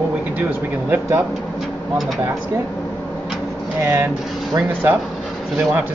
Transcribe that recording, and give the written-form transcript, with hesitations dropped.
What we can do is we can lift up on the basket and bring this up so they won't have to